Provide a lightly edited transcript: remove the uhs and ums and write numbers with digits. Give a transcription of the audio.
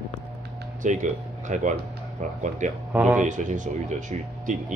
这个开关把它关掉，你就可以随心所欲的去定义。